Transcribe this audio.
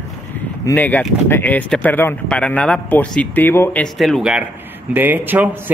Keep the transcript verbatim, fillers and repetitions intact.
negativo, este, perdón, para nada positivo este lugar. De hecho, se